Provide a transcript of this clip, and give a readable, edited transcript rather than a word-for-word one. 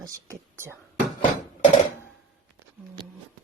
맛있겠죠.